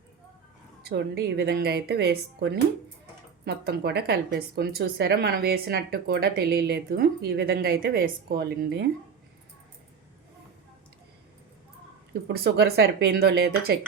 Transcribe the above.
చూడండి, ఈ విధంగా అయితే వేసుకొని మొత్తం కూడా కలిపేసుకొని చూసారా, మనం వేసినట్టు కూడా తెలియలేదు. ఈ విధంగా అయితే వేసుకోవాలండి. ఇప్పుడు షుగర్ సరిపోయిందో లేదో చెక్.